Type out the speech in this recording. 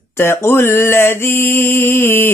اتقوا الذي।